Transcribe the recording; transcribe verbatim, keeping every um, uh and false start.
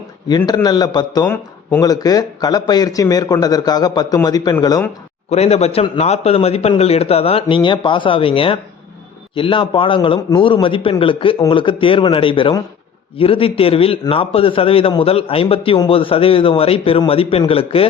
இன்டர்னலில் பத்தும், உங்களுக்கு களப்பயிற்சி மேற்கொண்டதற்காக பத்து மதிப்பெண்களும், குறைந்தபட்சம் நாற்பது மதிப்பெண்கள் எடுத்தால் தான் நீங்கள் பாஸ் ஆவீங்க. எல்லா பாடங்களும் நூறு மதிப்பெண்களுக்கு உங்களுக்கு தேர்வு நடைபெறும். இறுதித் தேர்வில் நாற்பது சதவீதம் முதல் ஐம்பத்தி ஒம்பது சதவீதம் வரை பெறும் மதிப்பெண்களுக்கு.